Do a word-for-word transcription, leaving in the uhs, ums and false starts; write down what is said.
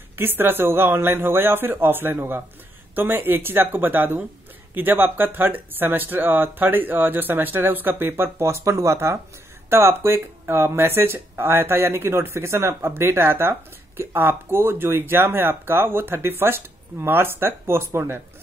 किस तरह से होगा, ऑनलाइन होगा या फिर ऑफलाइन होगा। तो मैं एक चीज आपको बता दूं कि जब आपका third semester third जो सेमेस्टर है उसका पेपर पोस्टपोन्ड हुआ था, तब आपको एक मैसेज आया था, यानी कि नोटिफिकेशन अपडेट आया था कि आपको जो एग्जाम है आपका वो thirty first March तक पोस्टपोन्ड है।